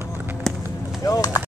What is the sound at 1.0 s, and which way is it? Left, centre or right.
Speech, left.